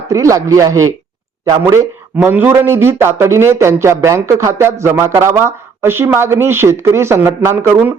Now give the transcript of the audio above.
लागली आहे. त्यामुळे मंजूर निधी तातडीने त्यांच्या बँक खात्यात जमा करावा, अशी मागणी शेतकरी संघटनांकडून.